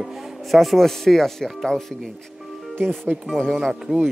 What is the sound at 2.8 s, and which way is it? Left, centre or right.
Speech, right.